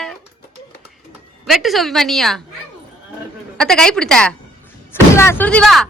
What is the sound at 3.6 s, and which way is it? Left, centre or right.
Speech, centre.